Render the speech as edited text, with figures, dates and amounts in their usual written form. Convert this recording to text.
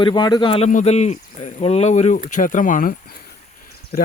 ഒരുപാട് കാലം മുതൽ ഉള്ള ഒരു ക്ഷേത്രമാണ്.